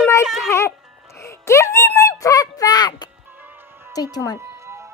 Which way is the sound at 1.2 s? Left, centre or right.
Left.